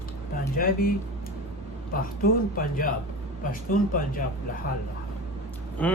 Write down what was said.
Punjabi، Pakhtun Punjab، Pashtun Punjab لحال لحال.